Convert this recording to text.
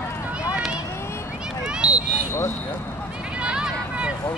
What? Yeah.